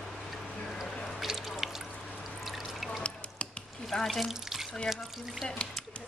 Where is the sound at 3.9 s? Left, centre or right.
Centre.